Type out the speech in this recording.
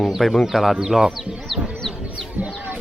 ไปเบิ่งตลาดอีกรอบ